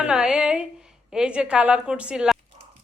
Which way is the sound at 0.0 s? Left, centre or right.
Centre.